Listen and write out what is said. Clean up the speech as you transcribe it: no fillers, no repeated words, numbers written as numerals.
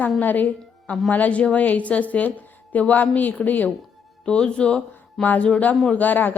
सांगणारे? आम्हाला जेव्हा यायचं असेल तेव्हा आम्ही इकडे येऊ. तो जो माजोरडा मुलगा.